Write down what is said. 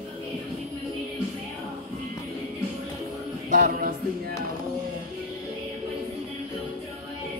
Bottle rusty now.